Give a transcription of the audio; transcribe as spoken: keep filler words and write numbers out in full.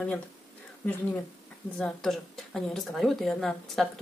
Момент между ними за тоже они разговаривают, и одна цитата,